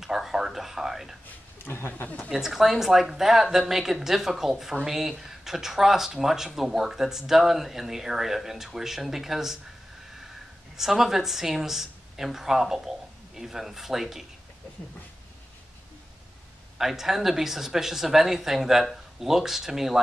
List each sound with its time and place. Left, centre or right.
0.0 s speech: centre
1.6 s speech: left
2.3 s speech: centre
10.8 s speech: centre
16.7 s speech: centre